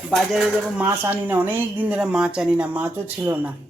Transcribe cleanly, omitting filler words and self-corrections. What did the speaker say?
বাজারে যাবো, মাছ আনি না, অনেক দিন ধরে মাছ আনি না, মাছও ছিল না।